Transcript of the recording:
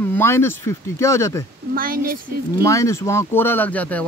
-50। क्या हो जाता है? -50। माइनस, वहाँ कोहरा लग जाता है।